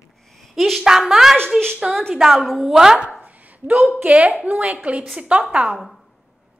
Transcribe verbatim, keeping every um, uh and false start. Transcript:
Está mais distante da Lua do que num eclipse total.